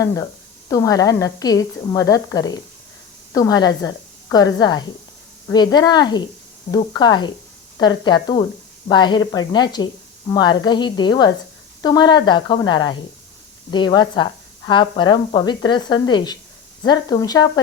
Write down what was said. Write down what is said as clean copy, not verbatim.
आनंद तुम्हाला नक्कीच मदत करेल. तुम्हाला जर कर्ज आहे, वेदना आहे, दुःख आहे, तर त्यातून बाहेर पडण्याचे मार्गही देवच तुम्हाला दाखवणार आहे. देवाचा हा परमपवित्र संदेश जर तुमच्या.